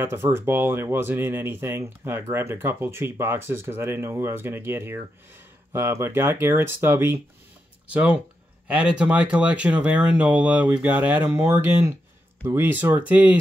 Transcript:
Got the first ball and it wasn't in anything. Grabbed a couple cheap boxes because I didn't know who I was going to get here. But got Garrett Stubbe. So, added to my collection of Aaron Nola, we've got Adam Morgan, Luis Ortiz,